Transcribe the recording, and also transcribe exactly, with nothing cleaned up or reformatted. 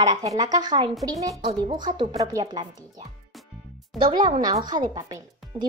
Para hacer la caja, imprime o dibuja tu propia plantilla. Dobla una hoja de papel.